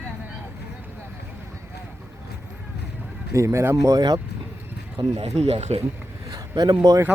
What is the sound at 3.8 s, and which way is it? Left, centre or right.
Speech, right.